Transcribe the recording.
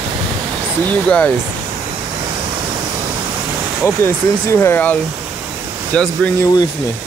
See you guys. Okay, since you're here, I'll just bring you with me.